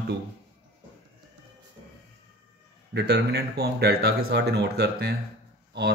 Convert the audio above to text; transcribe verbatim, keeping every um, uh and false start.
To. Determinant को हम delta के साथ डिनोट करते हैं और।